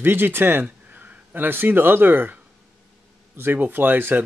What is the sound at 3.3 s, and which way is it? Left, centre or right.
Speech, right.